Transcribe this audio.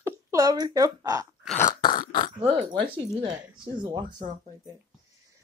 Love and Hip Hop. Look, why did she do that? She just walks off like that.